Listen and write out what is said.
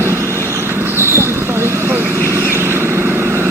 Long story short.